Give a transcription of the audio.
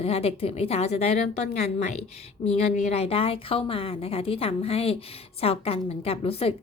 นะคะเด็กถือไม้เท้าจะได้เริ่มต้นงานใหม่ มีเงินมีรายได้เข้ามานะคะ ที่ทำให้ชาวกันเหมือนกับรู้สึก